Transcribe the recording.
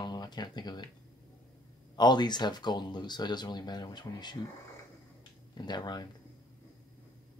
Don't know, I can't think of it. All these have golden loot, so it doesn't really matter which one you shoot. And that rhymed.